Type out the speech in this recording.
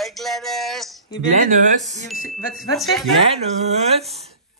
Hey Glennis! Glennis! Wat zeg je? Glennis!